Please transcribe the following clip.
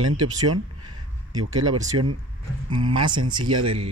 Excelente opción. Digo que es la versión más sencilla del